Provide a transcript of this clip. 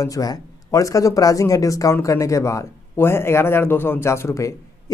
Launch हुआ है और इसका जो प्राइसिंग है डिस्काउंट करने के बाद वो है 11,249 रुपये।